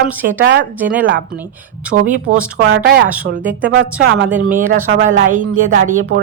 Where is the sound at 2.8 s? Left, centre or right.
Right.